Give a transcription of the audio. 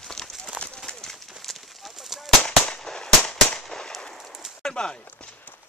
Stand by.